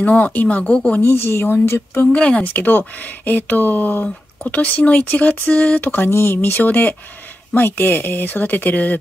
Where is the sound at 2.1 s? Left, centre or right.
Centre.